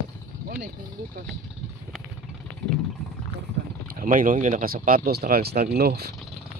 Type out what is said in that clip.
Mo ni kung bukas. Amay no, nga nakasapatos, nakasnagno.